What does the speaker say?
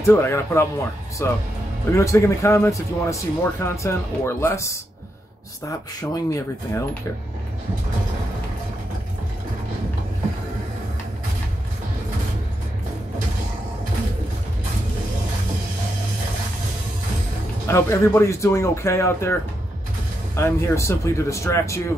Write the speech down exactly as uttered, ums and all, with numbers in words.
Do it. I gotta put out more. So let me know what you think in the comments if you wanna see more content or less. Stop showing me everything. I don't care. I hope everybody's doing okay out there. I'm here simply to distract you.